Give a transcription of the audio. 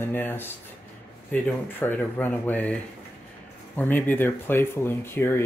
The nest, they don't try to run away, or maybe they're playful and curious.